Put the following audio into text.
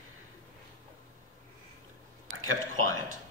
I kept quiet.